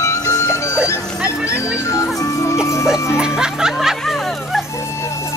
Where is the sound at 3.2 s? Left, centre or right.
Centre.